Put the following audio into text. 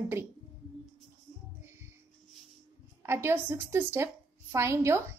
At your sixth step, find your